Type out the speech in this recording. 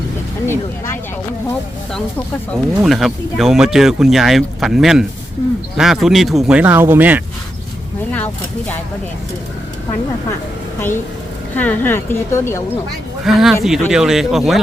อันนี้หลุดได้26 26ก็2 โอ้นะครับเดี๋ยวมาเจอคุณยายฝันแม่น ล่าสุดนี่ถูกหวยลาวป่ะแม่ หวยลาวขอที่ได้ก็แดดซื้อฝันว่าพระให้554ตัวเดียวหนู 554ตัวเดียวเลยออกหวย